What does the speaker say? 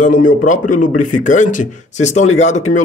O meu próprio lubrificante. Vocês estão ligados que meu